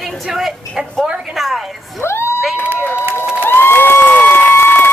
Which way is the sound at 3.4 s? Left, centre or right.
Left.